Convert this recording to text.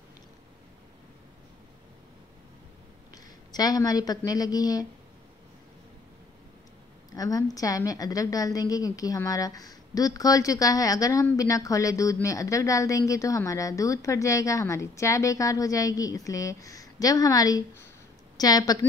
चाय हमारी पकने लगी है। अब हम चाय में अदरक डाल देंगे क्योंकि हमारा दूध खौल चुका है। अगर हम बिना खौले दूध में अदरक डाल देंगे तो हमारा दूध फट जाएगा, हमारी चाय बेकार हो जाएगी। इसलिए जब हमारी चाय पकने